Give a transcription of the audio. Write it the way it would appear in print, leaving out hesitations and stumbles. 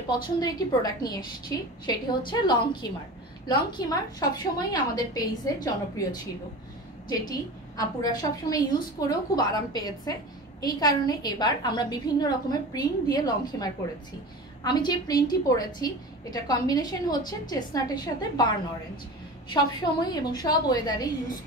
পছন্দের একটি প্রোডাক্ট নিয়ে এসেছি, সেটি হচ্ছে লং খিমার। লং খিমার সবসময়ই আমাদের পেজে জনপ্রিয় ছিল, যেটি আপুরা সবসময় ইউজ করেও খুব আরাম পেয়েছে। এই কারণে এবার আমরা বিভিন্ন রকমের প্রিন্ট দিয়ে লং খিমার করেছি। আমি যে প্রিন্টটি পরেছি এটা কম্বিনেশন হচ্ছে চেস্টনাটের সাথে বার্ন অরেঞ্জ। সবসময় এবং সব ওয়েদারে ইউজ।